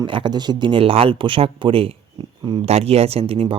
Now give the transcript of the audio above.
একাদশীর দিনে লাল পোশাক পরে দাঁড়িয়ে আছেন তিনি।